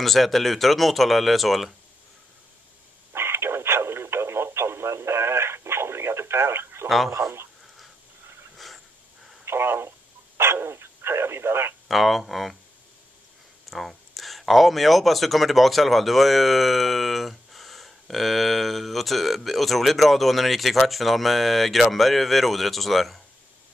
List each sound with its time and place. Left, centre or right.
0.0 s speech: centre
3.2 s radio: right
7.2 s speech: right
9.4 s radio: right
10.3 s a sound: right
11.9 s speech: centre
13.7 s speech: centre